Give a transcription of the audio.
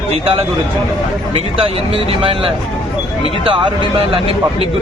జీతాల గురించి ఉన్నాయి. మిగతా 8 డిమాండ్ల, మిగతా 6 డిమాండ్లు అన్ని పబ్లిక్.